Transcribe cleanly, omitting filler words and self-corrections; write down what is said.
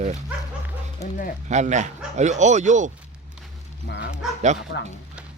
นั่นแหละ นั่นแน่โอ้ยู หมา เดี๋ยว หมาฝรั่ง